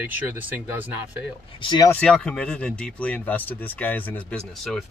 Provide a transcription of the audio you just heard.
Make sure this thing does not fail. See how committed and deeply invested this guy is in his business. So if